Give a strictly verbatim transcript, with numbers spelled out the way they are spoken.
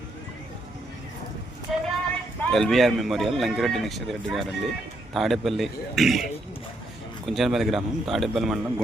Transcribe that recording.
LBR memorial లంకిరెడ్డి Nikshith Reddy గారండి. తాడేపల్లి, కుంచనపల్లి గ్రామం, తాడేపల్లి మండలం.